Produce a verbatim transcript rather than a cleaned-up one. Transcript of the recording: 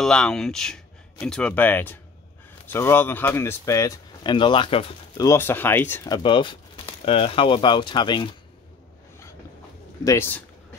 Lounge into a bed. So rather than having this bed and the lack of loss of height above, uh, how about having this?